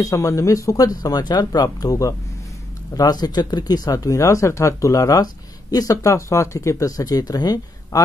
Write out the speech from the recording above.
संबंध में सुखद समाचार प्राप्त होगा। राशि चक्र की सातवीं राशि अर्थात तुला राशि। इस सप्ताह स्वास्थ्य के प्रति सचेत रहें।